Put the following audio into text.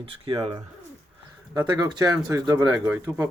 Ale dlatego chciałem coś dobrego i tu po